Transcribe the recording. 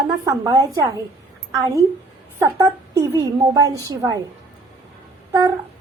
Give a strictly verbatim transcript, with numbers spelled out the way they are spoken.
सांभाळायचे आहे आणि सतत टी व्ही, मोबाईलशिवाय तर.